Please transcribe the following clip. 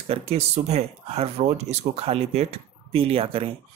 करके सुबह हर रोज़ इसको खाली पेट पी लिया करें।